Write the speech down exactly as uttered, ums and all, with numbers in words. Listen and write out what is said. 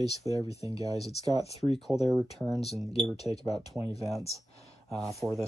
Basically everything, guys. It's got three cold air returns and give or take about twenty vents uh, for this.